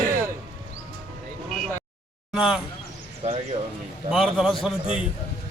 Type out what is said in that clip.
భారత రాష్ట్ర సమితి.